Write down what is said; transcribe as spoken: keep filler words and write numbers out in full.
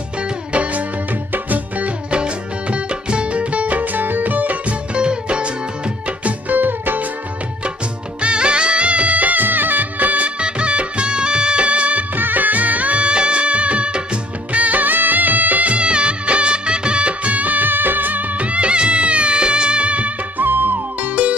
(no speech)